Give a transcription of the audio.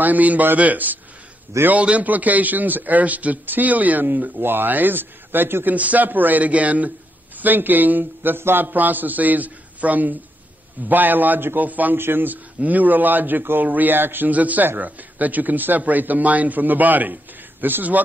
I mean by this? The old implications, Aristotelian-wise, that you can separate again thinking, the thought processes, from biological functions, neurological reactions, etc. That you can separate the mind from the body. This is what